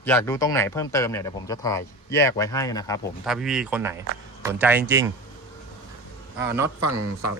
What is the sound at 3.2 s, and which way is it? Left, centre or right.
Speech, centre.